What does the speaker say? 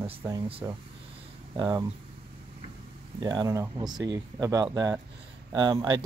This thing. So yeah, I don't know. We'll see about that. I